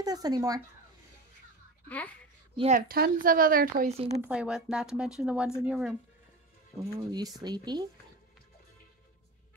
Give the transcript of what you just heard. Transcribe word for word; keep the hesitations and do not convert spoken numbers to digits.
This anymore. Huh? You have tons of other toys you can play with, not to mention the ones in your room. Ooh, you sleepy?